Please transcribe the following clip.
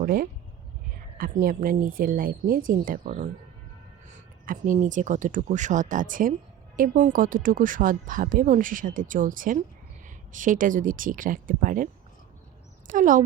করে আপনি আপনার নিজের লাইফ নিয়ে চিন্তা করুন। আপনি নিজে কতটুকু সৎ আছেন এবং কতটুকু সৎভাবে মানুষের সাথে চলছেন, সেটা যদি ঠিক রাখতে পারেন তাহলে।